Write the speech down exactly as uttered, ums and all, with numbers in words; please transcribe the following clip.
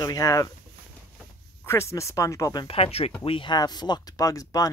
So we have Christmas SpongeBob and Patrick. We have Flocked Bugs Bunny.